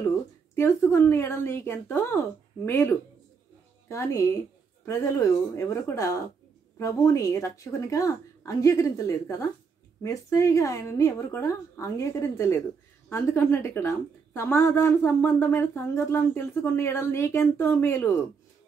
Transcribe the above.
తెలుసుకున్న ఎడల నీకెంతో మేలు. కానీ ప్రజలు ఎవరు కూడా ప్రభువుని రక్షకునిగా అంగీకరించలేదు కదా. మెస్సయ్యగా ఆయనని ఎవరు కూడా అంగీకరించలేదు. అందుకంటున్నట్టు ఇక్కడ సమాధాన సంబంధమైన సంగతులను తెలుసుకున్న ఎడల నీకెంతో మేలు.